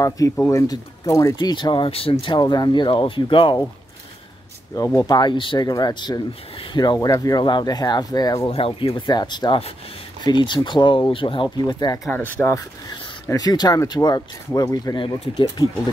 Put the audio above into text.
People into going to detox and tell them, you know, if you go, we'll buy you cigarettes and, you know, whatever you're allowed to have there, we'll help you with that stuff. If you need some clothes, we'll help you with that kind of stuff. And a few times it's worked where we've been able to get people to